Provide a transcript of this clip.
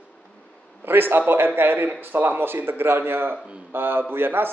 RIS atau NKRI setelah mosi integralnya Buya.